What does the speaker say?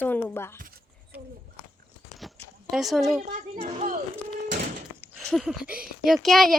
સોનુબા, એ સોનુ, યો ક્યાં?